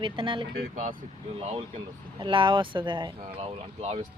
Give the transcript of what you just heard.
విత్తనాలకి? అంటే ఇది క్లాసిక్ లావుల కింద వస్తుంది. లావు వస్తుంది. లావులు అంటే లావు.